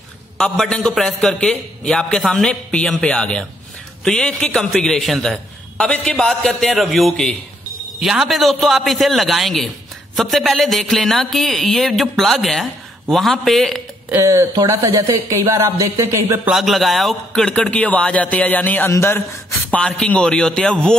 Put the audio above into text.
Up button को press करके ये आपके सामने पीएम पे आ गया। तो ये इसकी कॉन्फ़िगरेशन है। अब इसकी बात करते हैं रिव्यू की। यहाँ पे दोस्तों आप इसे लगाएंगे, सबसे पहले देख लेना कि ये जो प्लग है वहां पे थोड़ा सा, जैसे कई बार आप देखते हैं कहीं पे प्लग लगाया हो कड़कड़ की आवाज आती है, यानी अंदर स्पार्किंग हो रही होती है, वो।